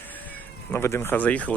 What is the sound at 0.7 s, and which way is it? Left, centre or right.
Speech, left.